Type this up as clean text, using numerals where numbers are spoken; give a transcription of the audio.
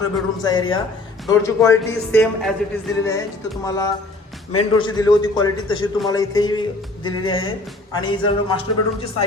बेडरूमचा area, डोरची quality same as it is दिलेली आहे. जिथं तुम्हाला मेन डोरची दिली होती क्वालिटी, तशी तुम्हाला इथेही दिलेली आहे. आणि जर मास्टर बेडरूमची साईज.